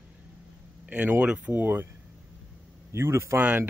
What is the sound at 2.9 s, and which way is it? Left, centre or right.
Speech, right.